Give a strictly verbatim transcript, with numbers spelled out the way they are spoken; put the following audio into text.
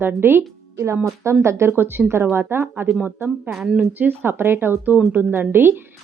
ఇలా మొత్తం దగ్గరకు వచ్చిన తర్వాత అది మొత్తం ప్యాన్ నుంచి సపరేట్ అవుతూ ఉంటుందండి.